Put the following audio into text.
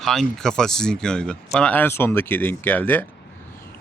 Hangi kafa sizinkine uygun? Bana en sondaki denk geldi.